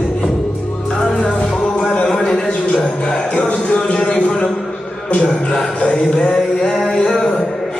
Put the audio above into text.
I'm not fooled by the money that you got. You still drain from the baby, yeah.